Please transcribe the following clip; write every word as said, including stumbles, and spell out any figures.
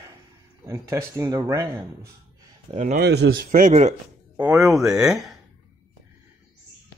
And testing the rams. I notice there's a fair bit of oil there.